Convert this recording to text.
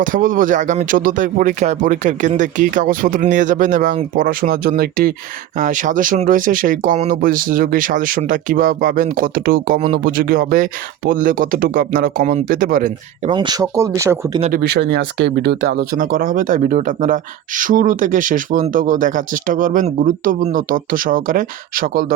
কথা বলবো যে আগামী 14 তারিখ পরীক্ষার কেন্দ্রে কী কাগজপত্র নিয়ে যাবেন এবং পড়াশোনার জন্য একটি সাজেশন রয়েছে, সেই কমন উপযোগী সাজেশনটা কীভাবে পাবেন, কতটুকু কমন উপযোগী হবে, পড়লে কতটুকু আপনারা কমন পেতে পারেন এবং সকল বিষয় খুঁটিনাটি বিষয় নিয়ে আজকে এই ভিডিওতে আলোচনা করা হবে। তাই ভিডিওটা আপনারা শুরু থেকে শেষ পর্যন্ত দেখার চেষ্টা করবেন, গুরুত্বপূর্ণ তথ্য সহকারে সকল।